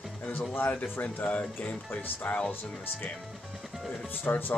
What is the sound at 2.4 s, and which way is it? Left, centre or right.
Speech, left.